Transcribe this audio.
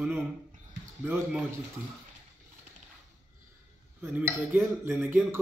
מאוד מאוד איטי, ואני מתרגל לנגן.